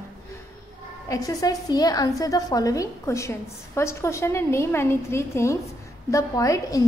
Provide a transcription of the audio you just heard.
Exercise C है, answer the following questions. First question है, name any three things the poet.